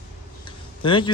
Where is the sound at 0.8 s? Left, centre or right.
Centre.